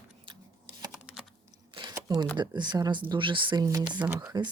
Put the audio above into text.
Ой, зараз дуже сильний захист.